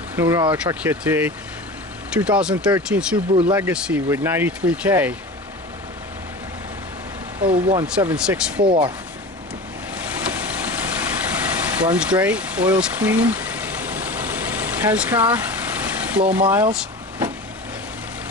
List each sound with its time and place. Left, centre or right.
0.1 s speech: centre
7.4 s speech: centre
7.8 s speech: centre
8.6 s speech: centre
10.2 s vehicle: centre